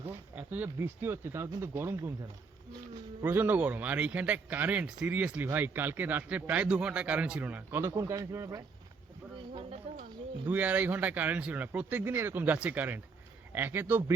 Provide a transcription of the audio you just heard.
এত যে বৃষ্টি হচ্ছে তাও কিন্তু গরম কমছে না, প্রচন্ড গরম। আর এইখানটায় কারেন্ট সিরিয়াসলি ভাই, কালকে রাত্রে প্রায় 2 ঘন্টা কারেন্ট ছিল না। কতক্ষণ কারেন্ট ছিল না? প্রায় 2-2.5 ঘন্টা কারেন্ট ছিল না। প্রত্যেক দিনই এরকম যাচ্ছে কারেন্ট। একে তো।